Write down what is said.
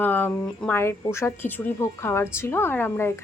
মায়ের প্রসাদ খিচুড়ি ভোগ খাওয়ার ছিল। আর আমরা।